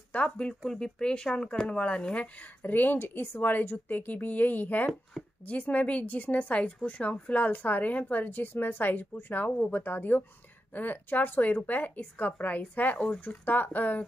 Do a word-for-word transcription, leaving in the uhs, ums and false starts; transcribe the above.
जूता बिल्कुल भी परेशान करने वाला नहीं है। रेंज इस वाले जूते की भी यही है, जिसमें भी जिसने साइज पूछना हो, फिलहाल सारे हैं पर जिसमें साइज पूछना हो वो बता दियो। चार सौ रुपये इसका प्राइस है। और जूता।